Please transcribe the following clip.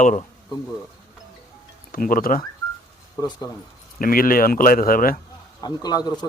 ಅವರು? ತುಮಕೂರು. ತುಮಕೂರು ಹತ್ರ. ಪುರಸ್ಕಾರ. ನಿಮಗಿಲ್ಲಿ ಅನುಕೂಲ ಇದೆ ಸಾಹೇಬ್ರೆ? ಅನುಕೂಲ ಆಗಿರೋ ಸರ್.